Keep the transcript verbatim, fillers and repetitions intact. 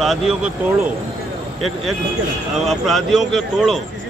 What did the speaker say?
अपराधियों को तोड़ो, एक एक अपराधियों को तोड़ो।